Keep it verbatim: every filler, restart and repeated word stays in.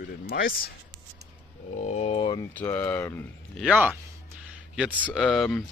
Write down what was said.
Für den Mais. Und ähm, ja, jetzt ähm,